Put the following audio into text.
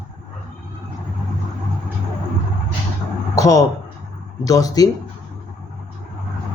খ 10 দিন।